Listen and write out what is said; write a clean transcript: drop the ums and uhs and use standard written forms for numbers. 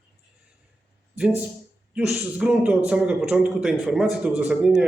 Więc już z gruntu od samego początku te informacje, te uzasadnienia.